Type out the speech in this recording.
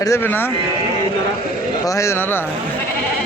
ఎటు చెప్పినా? 15.5.